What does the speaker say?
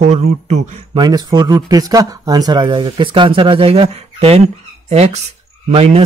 4√2 minus 4√2 इसका answer आ जाएगा। किसका आंसर आ जाएगा, 10x minus।